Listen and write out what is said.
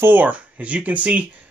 4. As you can see,